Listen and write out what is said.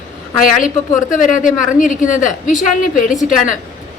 അയാളിപ്പോ പുറത്തു വരാതെ മറഞ്ഞിരിക്കുന്നത് വിശാലിനെ പേടിച്ചിട്ടാണ്.